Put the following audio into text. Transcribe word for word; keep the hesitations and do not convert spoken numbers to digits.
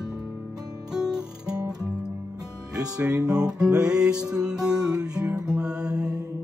This ain't no place to lose your mind.